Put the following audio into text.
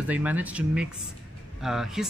They managed to mix his.